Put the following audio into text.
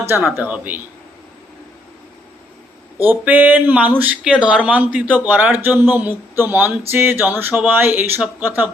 জানাতে হবে। ওপেন মানুষকে ধর্মান্তরিত করার জন্য মুক্ত মঞ্চে জনসভায় এইসব কথা।